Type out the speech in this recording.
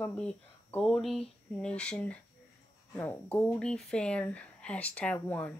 Gonna be Goldie Nation, no, Goldie Fan #1.